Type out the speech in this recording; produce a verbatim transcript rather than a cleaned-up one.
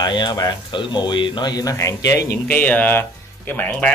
Nha các bạn, khử mùi nó nó hạn chế những cái cái mảng bám.